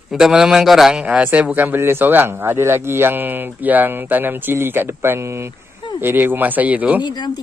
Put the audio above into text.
Untuk makluman korang, saya bukan bela seorang. Ada lagi yang tanam cili kat depan area rumah saya tu. Ini dalam.